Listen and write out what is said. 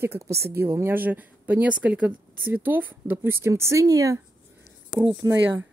Как посадила. У меня же по несколько цветов. Допустим, циния крупная.